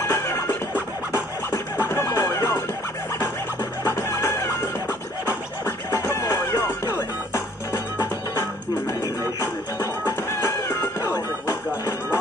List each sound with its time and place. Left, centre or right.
0.1 s music: left
1.9 s music: left
3.8 s music: left
5.9 s music: left
10.4 s music: left
11.1 s music: left